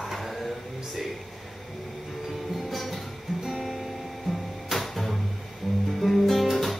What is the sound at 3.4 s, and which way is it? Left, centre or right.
Music, centre.